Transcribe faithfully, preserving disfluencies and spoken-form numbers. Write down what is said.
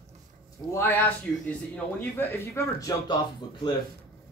Well, I ask you is that, you know, when you've if you've ever jumped off of a cliff.